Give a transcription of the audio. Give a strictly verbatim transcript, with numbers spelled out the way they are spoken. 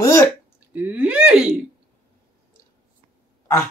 มืด อื้อ อ่ะ